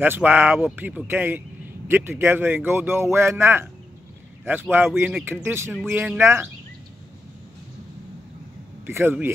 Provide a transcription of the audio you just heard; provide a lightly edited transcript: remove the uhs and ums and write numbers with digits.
That's why our people can't get together and go nowhere now. That's why we in the condition we in now. Because we